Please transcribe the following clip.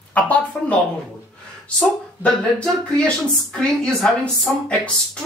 apart from normal mode. So the ledger creation screen is having some extra